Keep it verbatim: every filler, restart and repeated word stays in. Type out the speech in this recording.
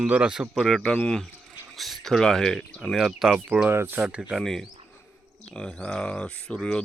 सुंदर असं पर्यटन स्थळ आहे आणि या तापोळाच्या ठिकाणी हा सूर्योदय.